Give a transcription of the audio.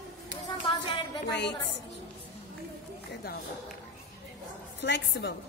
Hocam, bazı yerleri bedava Wait. Olarak Bedava. Flexible.